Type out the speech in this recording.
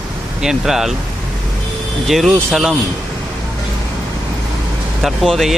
என்றால் ஜெருசலம், தற்போதைய